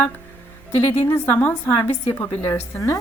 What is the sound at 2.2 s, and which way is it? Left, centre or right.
Speech, left.